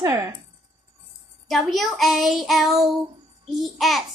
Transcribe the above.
W A L E S.